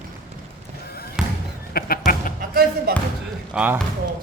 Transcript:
아까 했으면 맞췄지. 아.